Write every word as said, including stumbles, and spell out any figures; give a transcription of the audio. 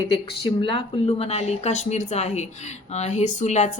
ते शिमला, कुल्लू मनाली, काश्मीरचं आहे. अं, हे सुलाचं.